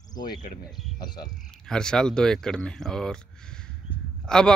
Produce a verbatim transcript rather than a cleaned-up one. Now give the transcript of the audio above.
दो एकड़ में हर साल। हर साल दो एकड़ में। और अब।